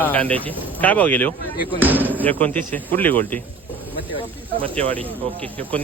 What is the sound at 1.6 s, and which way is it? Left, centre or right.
Speech, centre.